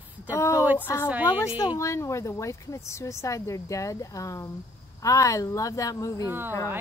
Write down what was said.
Dead Poets Society. What was the one where the wife commits suicide? They're dead. I love that movie. Oh,